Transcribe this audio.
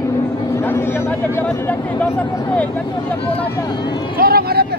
Jaki lihat aja, biar aja Jaki, nggak usah pergi. Jaki lihat bola aja. Sorong ada.